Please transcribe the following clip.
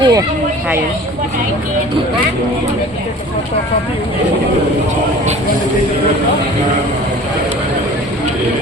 นี่ไงถ่ายอยู่